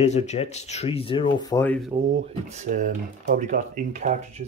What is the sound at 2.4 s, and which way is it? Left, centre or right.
Speech, right.